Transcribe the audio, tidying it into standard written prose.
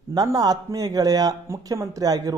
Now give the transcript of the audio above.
ನನ್ನ ಆತ್ಮೀಯ ಗೆಳೆಯ ಮುಖ್ಯಮಂತ್ರಿ ಆಗಿರುವ.